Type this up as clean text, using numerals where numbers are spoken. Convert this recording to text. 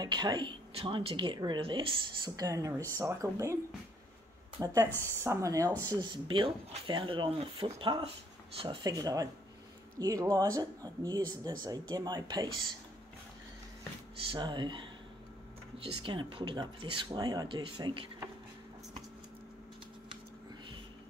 Okay, time to get rid of this. This will go in the recycle bin. But that's someone else's bill. I found it on the footpath, so I figured I'd utilise it. I'd use it as a demo piece. So I'm just going to put it up this way, I do think.